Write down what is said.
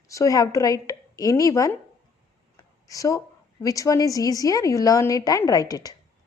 So you have to write any one. So which one is easier, you learn it and write it.